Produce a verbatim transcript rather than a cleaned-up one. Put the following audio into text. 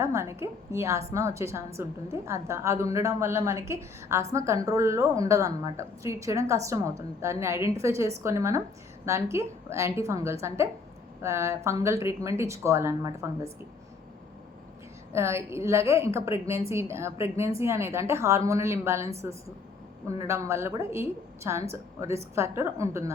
మనకి ఈ ఆస్మా వచ్చే ఛాన్స్ ఉంటుంది. అది అది ఉండడం వల్ల మనకి ఆస్మా కంట్రోల్లో ఉండదు అనమాట. ట్రీట్ చేయడం కష్టం అవుతుంది. దాన్ని ఐడెంటిఫై చేసుకొని మనం దానికి యాంటీ ఫంగల్స్ అంటే ఫంగల్ ట్రీట్మెంట్ ఇచ్చుకోవాలన్నమాట ఫంగస్కి. ఇలాగే ఇంకా ప్రెగ్నెన్సీ ప్రెగ్నెన్సీ అనేది అంటే హార్మోనల్ ఇంబ్యాలెన్సెస్ ఉండడం వల్ల కూడా ఈ chance risk factor ఉంటుంది.